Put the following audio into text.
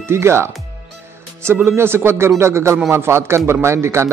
3. Sebelumnya skuad Garuda gagal memanfaatkan bermain di kandang.